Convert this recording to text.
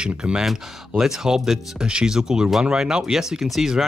Command. Let's hope that Shizuku will run right now. Yes, you can see it's